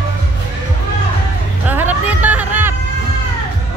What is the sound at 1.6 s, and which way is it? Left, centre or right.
Music, centre.